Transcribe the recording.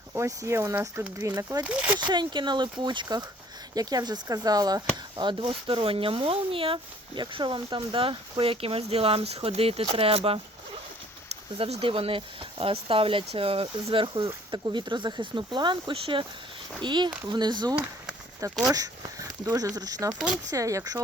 Ось є у нас тут дві накладні кишеньки на липучках. Як я вже сказала, двостороння молнія, якщо вам там, да, по якимось ділам сходити треба. Завжди вони ставлять зверху таку вітрозахисну планку ще. І внизу також дуже зручна функція, якщо